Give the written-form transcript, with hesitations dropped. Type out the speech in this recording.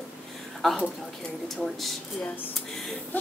I hope y'all carry the torch. Yes.